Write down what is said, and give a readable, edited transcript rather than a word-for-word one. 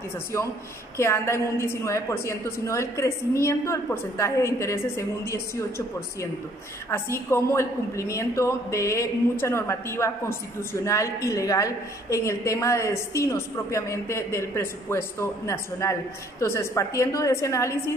Que anda en un 19%, sino del crecimiento del porcentaje de intereses en un 18%, así como el cumplimiento de mucha normativa constitucional y legal en el tema de destinos propiamente del presupuesto nacional. Entonces, partiendo de ese análisis,